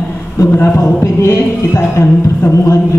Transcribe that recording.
Beberapa OPD kita akan pertemuan.